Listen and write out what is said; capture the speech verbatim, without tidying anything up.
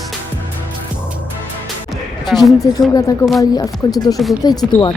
Przeciwnicy ciągle atakowali, aż w końcu doszło do tej sytuacji.